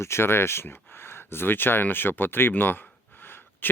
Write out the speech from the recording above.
Черешню. Звичайно, що потрібно.